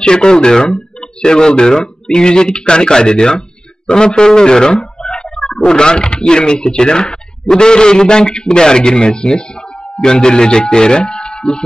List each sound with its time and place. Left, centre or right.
0.0 s speech: left
4.7 s a sound: left
5.7 s speech: left